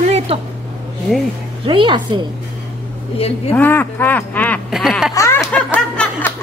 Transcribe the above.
Reto. Ríase. Y el viejo.